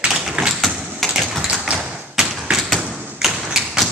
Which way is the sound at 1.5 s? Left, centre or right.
Centre.